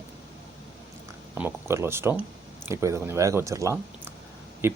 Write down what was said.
நம்ம குக்கரில் வச்சிட்டோம். இப்போ இதை கொஞ்சம் வேக வச்சிடலாம்.